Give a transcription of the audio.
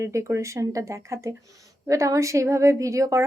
ডেকোরেশনটা দেখাতে, বাট আমার সেইভাবে ভিডিও করা।